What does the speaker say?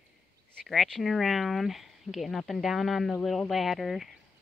Scratching around, getting up and down on the little ladder.